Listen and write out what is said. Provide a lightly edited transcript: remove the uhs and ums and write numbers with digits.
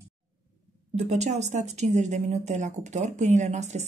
După ce au stat 50 de minute la cuptor, pâinile noastre